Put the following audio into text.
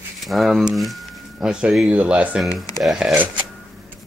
I'll show you the last thing that I have.